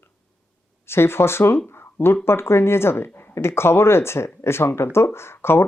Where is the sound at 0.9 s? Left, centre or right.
Left.